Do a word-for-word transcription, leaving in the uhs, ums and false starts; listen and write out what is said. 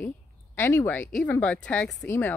Anyway, even by text, email.